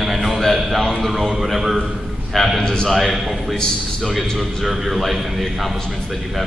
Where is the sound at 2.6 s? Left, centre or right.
Centre.